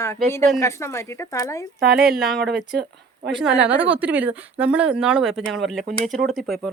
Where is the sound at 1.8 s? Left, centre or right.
Right.